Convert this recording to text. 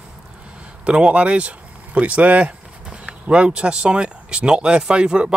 Don't know what that is, but it's there. Road tests on it. It's not their favourite.